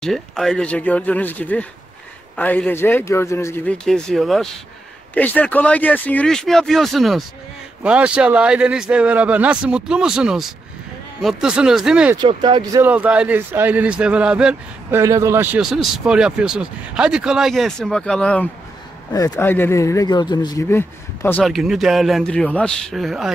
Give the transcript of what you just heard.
Ailece gördüğünüz gibi geziyorlar. Gençler kolay gelsin. Yürüyüş mü yapıyorsunuz? Evet. Maşallah ailenizle beraber. Nasıl, mutlu musunuz? Evet. Mutlusunuz değil mi? Çok daha güzel oldu ailenizle beraber böyle dolaşıyorsunuz, spor yapıyorsunuz. Hadi kolay gelsin bakalım. Evet, aileleriyle gördüğünüz gibi pazar gününü değerlendiriyorlar.